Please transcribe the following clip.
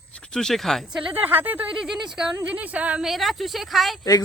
চুষে খায়। ছেলেদের হাতে তৈরি জিনিস কোন জিনিস মেয়েরা চুষে খায়।